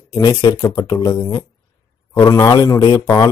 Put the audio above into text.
இணை சேர்க்கப்பட்டுள்ளதுங்க. ஒரு நாளினுடைய பால்.